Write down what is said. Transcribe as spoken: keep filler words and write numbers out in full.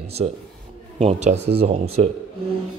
色，哦，假设是红色。